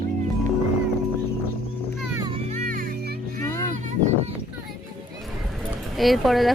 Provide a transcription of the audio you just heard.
এরপরে।